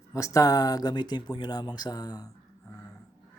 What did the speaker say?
Basta gamitin po nyo lamang sa